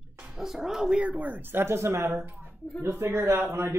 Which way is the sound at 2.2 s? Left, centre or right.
Right.